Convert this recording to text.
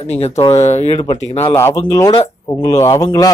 நீங்கள் ஈடுபட்டீங்கன்னா, இல்லை அவங்களோட அவங்களா.